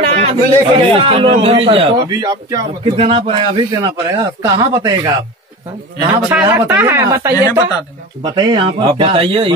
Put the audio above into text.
अभी आप क्या किस देना पड़ेगा? अभी देना पड़ेगा। कहाँ बताइएगा आप? अच्छा लगता है, बताइए तो। बताइए यहाँ पर आप बताइए।